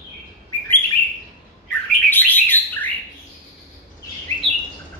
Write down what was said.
(no speech)